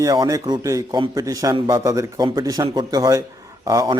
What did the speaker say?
অনেক রুটেই কম্পিটিশান বা তাদের কম্পিটিশান করতে হয়। অনেক।